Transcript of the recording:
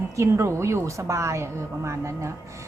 กินหรูอยู่สบายอ่ะเออประมาณนั้นนะ